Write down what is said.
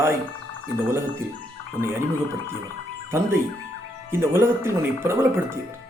தாய் இந்த உலகத்தில் உன்னை அறிமுகப்படுத்தியவர், தந்தை இந்த உலகத்தில் உன்னை பிரபலப்படுத்தியவர்.